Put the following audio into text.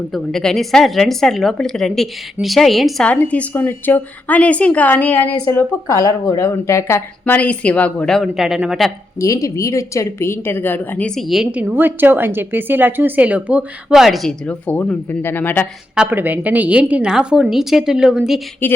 ఉంటూ ఉండగానే, సార్ రండి సార్ లోపలికి రండి, నిషా ఏంటి సార్ని తీసుకొని వచ్చావు అనేసి ఇంకా అనేసేలోపు కలర్ కూడా ఉంటాడు, మన ఈ శివ కూడా ఉంటాడనమాట. ఏంటి వీడు వచ్చాడు పెయింటర్ గారు అనేసి, ఏంటి నువ్వు వచ్చావు అని చెప్పేసి ఇలా చూసేలోపు వాడి చేతిలో ఫోన్ ఉంటుందన్నమాట. అప్పుడు వెంటనే ఏంటి నా ఫోన్ నీ చేతుల్లో ఉంది, ఇది